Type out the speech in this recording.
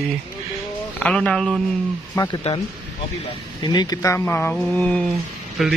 Alun-alun Magetan. Ini kita mau beli.